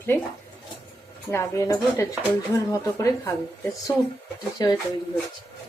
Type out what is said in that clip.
নামিয়ে নেবো। এটা ঝোল ঝোল মতো করে খাবে, এটা স্যুপ হিসেবে তৈরি হচ্ছে।